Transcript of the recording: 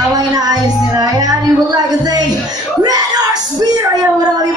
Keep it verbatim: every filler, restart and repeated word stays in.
Habang inaayos nila. Ayan, we would like to thank Red Horse Beer. Ayan, maraming.